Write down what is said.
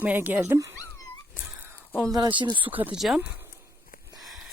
Geldim. Onlara şimdi su katacağım.